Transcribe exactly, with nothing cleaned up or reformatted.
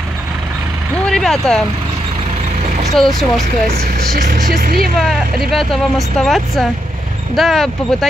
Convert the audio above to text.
Ну, ребята, что тут еще можно сказать? Счастливо, ребята, вам оставаться. Да, попытайтесь.